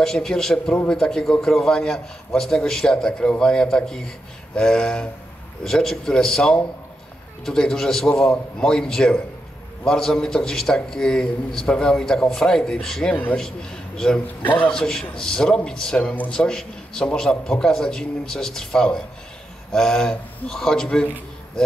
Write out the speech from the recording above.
Właśnie pierwsze próby takiego kreowania własnego świata, kreowania takich rzeczy, które są, i tutaj duże słowo, moim dziełem. Bardzo mi to gdzieś tak sprawiało mi taką frajdę i przyjemność, że można coś zrobić samemu, coś, co można pokazać innym, co jest trwałe. Choćby